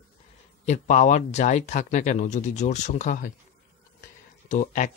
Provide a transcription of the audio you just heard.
এর পাওয়ার যাই থাক না কেন, যদি জোড় সংখ্যা হয় তো এক।